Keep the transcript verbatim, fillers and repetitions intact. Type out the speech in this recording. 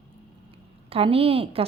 కానీ.